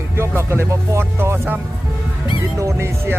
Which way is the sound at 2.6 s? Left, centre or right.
Right.